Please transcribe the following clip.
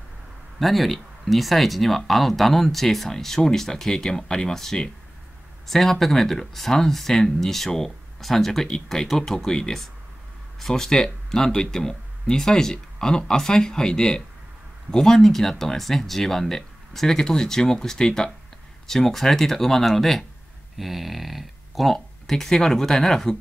何より2歳児にはあのダノンチェイサーに勝利した経験もありますし、1800m3 戦2勝、3着1回と得意です。そして、なんといっても、2歳児、あの朝日杯で5番人気になった馬ですね、G1 で。それだけ当時注目されていた馬なので、この適性がある舞台なら復